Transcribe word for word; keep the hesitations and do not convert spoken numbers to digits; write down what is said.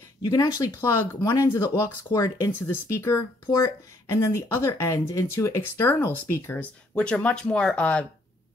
You can actually plug one end of the aux cord into the speaker port and then the other end into external speakers, which are much more uh,